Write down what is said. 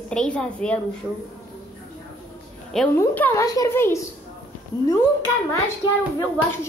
3-0 o jogo. Eu nunca mais quero ver isso. Nunca mais quero ver o Vasco.